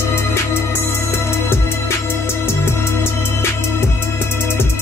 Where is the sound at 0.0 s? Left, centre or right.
Left.